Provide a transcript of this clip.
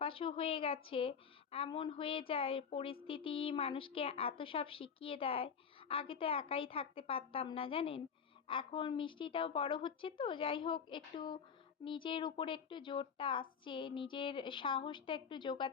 হয়ে গেছে। এমন হয়ে যায়, পরিস্থিতি মানুষকে এত সব শিখিয়ে দেয়। আগে তো একাই থাকতে পারতাম না জানেন, এখন মিষ্টিটাও বড় হচ্ছে তো যাই হোক একটু নিজের উপরে একটু জোরটা আসছে, নিজের সাহসটা একটু।